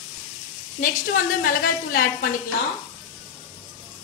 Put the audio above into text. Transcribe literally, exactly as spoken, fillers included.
Next வந்து மிளகாய் தூள் ஆட் பண்ணிக்கலாம்.